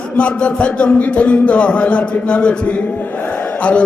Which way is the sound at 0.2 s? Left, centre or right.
Centre.